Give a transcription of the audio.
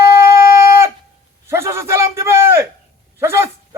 সশস্ত্র সালাম দিবে। সশস্ত্র।